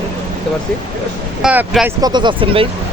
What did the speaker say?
বুঝতে পারছি। হ্যাঁ, প্রাইস কত চাচ্ছেন ভাই?